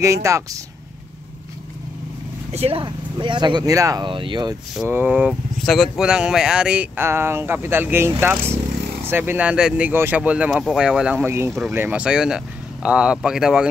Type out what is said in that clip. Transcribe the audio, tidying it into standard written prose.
Gain tax. Eh sila, may-ari. Sagot nila. Oh, yun. So, sagot po ng may-ari ang capital gain tax, 700, negotiable naman po kaya walang magiging problema. So, yun, pakitawagan.